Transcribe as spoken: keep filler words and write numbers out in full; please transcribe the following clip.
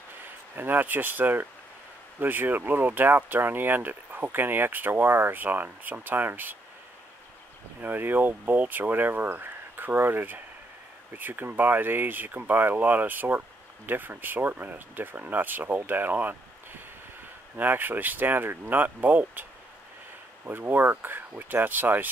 And that just uh, leaves you a little adapter on the end to hook any extra wires on. Sometimes, you know, the old bolts or whatever corroded. But you can buy these. You can buy a lot of sort, different assortment of different nuts to hold that on. And actually, standard nut bolt would work with that size.